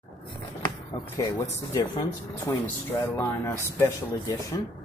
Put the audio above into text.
Okay, what's the difference between a Stratoliner Special Edition